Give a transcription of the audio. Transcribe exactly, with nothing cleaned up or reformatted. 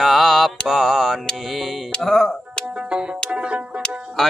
পানি।